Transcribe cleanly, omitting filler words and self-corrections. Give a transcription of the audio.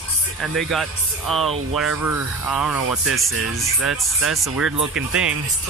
And they got, whatever, I don't know what this is. That's a weird looking thing.